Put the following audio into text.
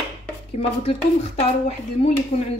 كما قلت لكم اختاروا واحد ال moule يكون عنده.